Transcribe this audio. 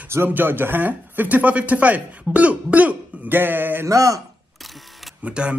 Zwe mjojo, huh? 54 55 blue blue ngeno. Mutambi.